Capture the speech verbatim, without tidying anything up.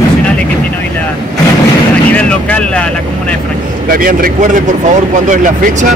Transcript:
Institucionales que tiene hoy la, a nivel local la, la comuna de Franklin. Damián, recuerde por favor cuándo es la fecha.